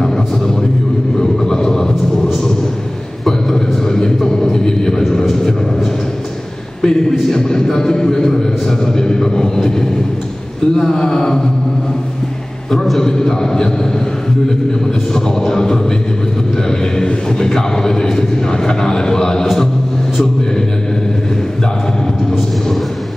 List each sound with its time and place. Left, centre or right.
1.2 s vehicle: centre
3.3 s a sound: centre
5.2 s vehicle: centre
6.8 s a man's voice: centre
12.7 s a man's voice: centre
15.1 s a man's voice: centre